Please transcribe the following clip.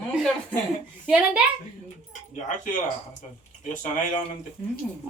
ಏನಂತೆ? ಯಾಕೆ ಸಿಗಲ್ಲ? ಎಷ್ಟು ಚೆನ್ನಾಗಿದಾವನಂತೆ.